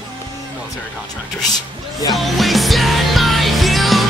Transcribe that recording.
Military contractors. Yeah. Always in my